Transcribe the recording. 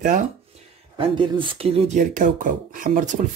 غندير نص كيلو ديال الكاوكاو حمرته.